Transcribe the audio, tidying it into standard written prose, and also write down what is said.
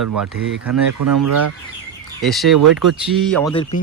মাঠে। এখানে এখন আমরা এসে ওয়েট করছি আমাদের।